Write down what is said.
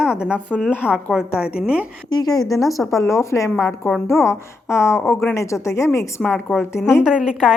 ಅದನ್ನು ಫುಲ್ ಹಾಕ್ಕೊಳ್ತಾ ಇದ್ದೀನಿ. ಈಗ ಇದನ್ನು ಸ್ವಲ್ಪ ಲೋ ಫ್ಲೇಮ್ ಮಾಡಿಕೊಂಡು ಒಗ್ಗರಣೆ ಜೊತೆಗೆ ಮಿಕ್ಸ್ ಮಾಡ್ಕೊಳ್ತೀನಿ. ಅಂದರೆ ಇಲ್ಲಿ ಕಾಯಿ.